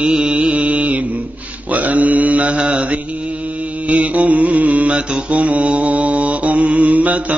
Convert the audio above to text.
وأن هذه أمتكم أمة.